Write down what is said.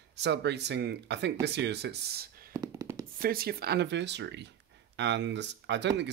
Celebrating, I think this year is its 30th anniversary, and I don't think